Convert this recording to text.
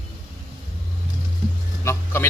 เนาะก็มี